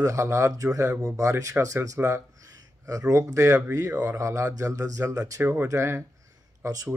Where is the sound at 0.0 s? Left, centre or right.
Right.